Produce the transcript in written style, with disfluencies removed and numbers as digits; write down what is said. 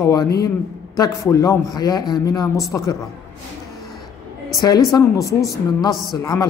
قوانين تكفل لهم حياة آمنة مستقرة. ثالثا، النصوص من نص العمل.